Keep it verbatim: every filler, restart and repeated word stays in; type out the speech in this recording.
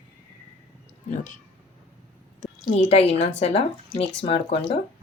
ನೋಡಿ, ನೀಟಾಗಿ ಇನ್ನೊಂದು ಸಲ ಮಿಕ್ಸ್ ಮಾಡಿಕೊಂಡು.